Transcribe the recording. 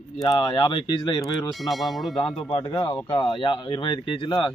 50 కేజీల 20-20-013, దాంతో పాటుగా ఒక 25 కేజీల.